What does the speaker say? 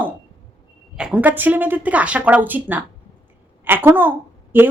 এখনকার ছেলে মেয়েদের থেকে আশা করা উচিত না। এখনও কেউ।